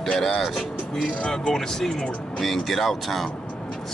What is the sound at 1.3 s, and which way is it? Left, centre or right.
Speech, centre.